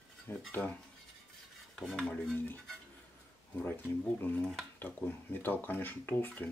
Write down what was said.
Это, по-моему, алюминий. Врать не буду, но такой металл, конечно, толстый.